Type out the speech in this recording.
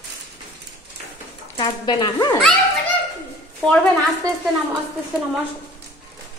কাটবে না, হ্যাঁ পড়বে না, আস্তে আস্তে নামো, আস্তে আস্তে নামো।